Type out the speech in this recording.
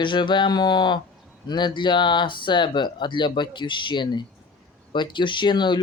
Живемо не для себе, а для батьківщини. Батьківщину.